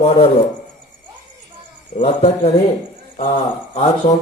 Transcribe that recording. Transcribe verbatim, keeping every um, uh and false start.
బార్డర్లో లద్దాఖ్ అని ఆ ఆరు సంవత్సరాలు.